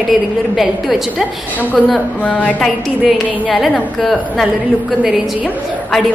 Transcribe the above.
ഏതെങ്കിലും ഒരു ബെൽറ്റ് വെച്ചിട്ട് നമുക്കൊന്ന് ടൈറ്റ് ചെയ്ത് കഴിഞ്ഞ് കഴിഞ്ഞാൽ നമുക്ക് നല്ലൊരു ലുക്കും തരികയും ചെയ്യും.